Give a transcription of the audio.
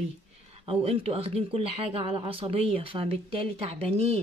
أو انتوا اخدين كل حاجة على عصبية، فبالتالي تعبانين.